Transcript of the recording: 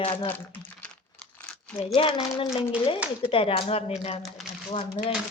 പറഞ്ഞു. വരികയാണെന്നുണ്ടെങ്കിൽ എനിക്ക് തരാമെന്ന് പറഞ്ഞിട്ടുണ്ടായിരുന്നു. അപ്പോൾ വന്നു കഴിഞ്ഞിട്ട്.